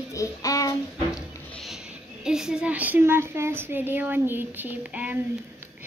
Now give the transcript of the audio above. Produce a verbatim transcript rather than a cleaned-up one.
Um, this is actually my first video on YouTube. Um.